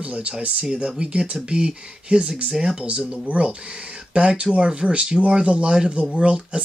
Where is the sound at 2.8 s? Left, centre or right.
Right.